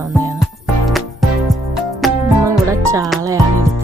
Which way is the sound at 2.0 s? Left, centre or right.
Centre.